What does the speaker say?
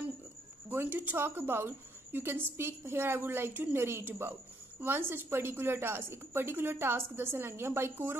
Going to talk about, you can speak here. I would like to narrate about one such particular task. اک particular task دسن لگی ہاں by Koro.